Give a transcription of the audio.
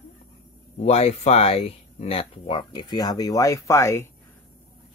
Wi-Fi network. If you have a Wi-Fi,